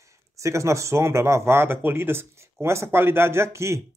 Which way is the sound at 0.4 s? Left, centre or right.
Right.